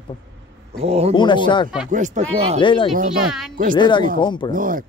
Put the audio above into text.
Oh, una sciarpa. Questa qua. Lei la ricompra. No,